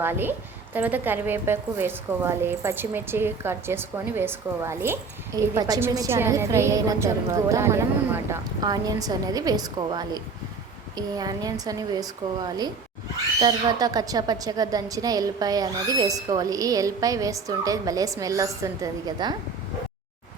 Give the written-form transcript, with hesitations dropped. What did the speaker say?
తర్వాత కరివేపాకు వేసుకోవాలి. పచ్చిమిర్చి కట్ చేసుకొని వేసుకోవాలి. ఈ పచ్చిమిర్చి అనేది ఫ్రై అయిన తర్వాత మనం ఆనియన్స్ అనేది వేసుకోవాలి. ఈ ఆనియన్స్ అని వేసుకోవాలి. తర్వాత కచ్చాపచ్చగా దంచిన ఎల్లిపాయ అనేది వేసుకోవాలి. ఈ ఎల్లిపాయ వేస్తుంటే భలే స్మెల్ వస్తుంటుంది కదా.